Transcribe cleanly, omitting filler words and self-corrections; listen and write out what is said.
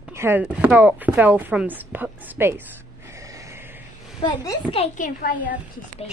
fell from space. But this guy can fly up to space.